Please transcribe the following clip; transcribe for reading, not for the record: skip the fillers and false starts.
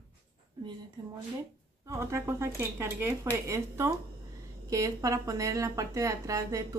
Miren este molde. Otra cosa que encargué fue esto, que es para poner en la parte de atrás de tu